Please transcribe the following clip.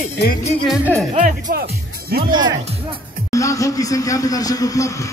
एक ही गेंद है। लाखों की संख्या में दर्शक उपलब्ध।